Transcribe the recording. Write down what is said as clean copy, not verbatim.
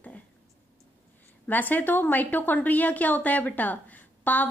है। वैसे तो माइटोकॉन्ड्रिया क्या होता है बेटा?